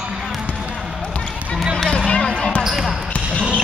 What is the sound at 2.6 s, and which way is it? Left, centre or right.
Basketball bounce, centre.